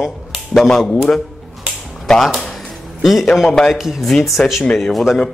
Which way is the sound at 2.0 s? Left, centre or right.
Centre.